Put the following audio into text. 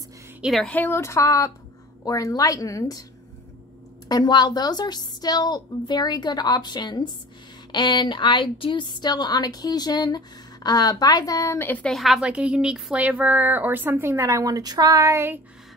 Either Halotop or Enlightened. And while those are still very good options, and I do still on occasion buy them if they have like a unique flavor or something that I want to try.